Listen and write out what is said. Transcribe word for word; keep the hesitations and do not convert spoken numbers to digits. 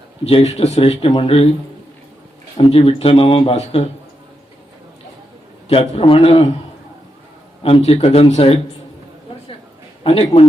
ज्येष्ठ श्रेष्ठ मंडळी, आमचे विठ्ठल मामा भास्कर, त्याचप्रमाणे आमचे कदम साहेब, अनेक मंडळी.